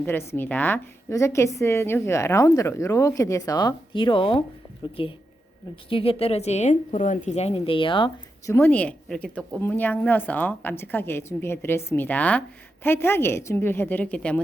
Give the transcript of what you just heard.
만들었습니다. 이 자켓은 여기가 라운드로 이렇게 돼서 뒤로 이렇게 길게 떨어진 그런 디자인인데요. 주머니에 이렇게 또 꽃문양 넣어서 깜찍하게 준비해 드렸습니다. 타이트하게 준비를 해 드렸기 때문에.